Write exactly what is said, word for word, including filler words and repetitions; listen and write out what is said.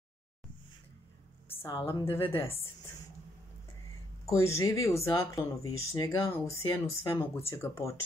Psalam devedeset. Koji živi u zaklonu Višnjega, u sjenu Svemogućega počiva.